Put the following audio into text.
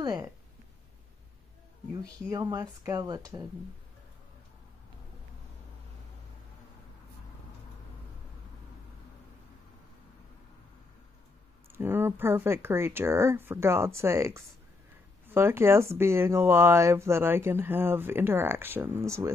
It. You heal my skeleton. You're a perfect creature, for God's sakes. Fuck yes, being alive that I can have interactions with.